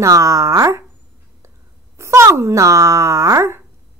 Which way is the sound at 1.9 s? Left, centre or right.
Right.